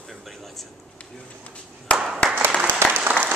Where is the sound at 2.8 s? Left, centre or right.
Right.